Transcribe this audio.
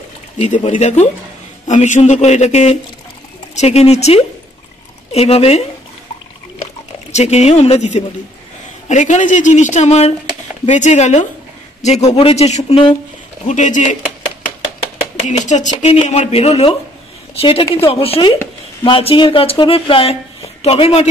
দিতে পারি। দেখো আমি সুন্দর করে এটাকে ছেঁকে নিচ্ছি, এইভাবে ছেঁকে নিয়েও আমরা দিতে পারি। আর এখানে যে জিনিসটা আমার বেঁচে গেল, যে গোবরের যে শুকনো ঘুঁটে যে জিনিসটা ছেঁকে নিয়ে আমার বেরোলো, সেটা কিন্তু অবশ্যই মালচিংয়ের কাজ করবে। প্রায় টবের মাটি।